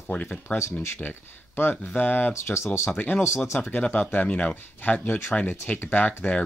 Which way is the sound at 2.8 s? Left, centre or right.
Left.